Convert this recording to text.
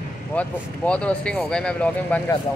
बहुत बहुत रोस्टिंग हो गई, मैं व्लॉगिंग बंद कर रहा हूँ।